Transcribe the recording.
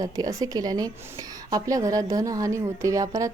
जाते. असे केल्याने आपल्या घरात धनहानी होते. व्यापारात.